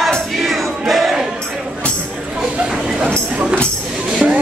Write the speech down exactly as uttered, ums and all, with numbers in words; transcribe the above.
Have you been?